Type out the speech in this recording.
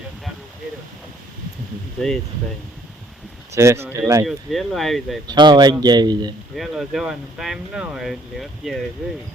ચાલુ કર્યો જયેશભાઈ. જયેશ કે લાઈવ. વહેલો આવી જાય. 6 વાગ્યે આવી જાય. વહેલો જવાનો ટાઈમ ન હોય એટલે અત્યારે જોઈ.